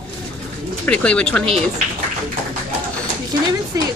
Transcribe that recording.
It's pretty clear which one he is. You can even see it.